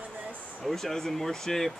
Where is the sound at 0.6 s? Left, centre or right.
Centre.